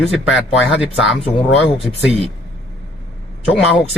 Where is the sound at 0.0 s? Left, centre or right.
Centre.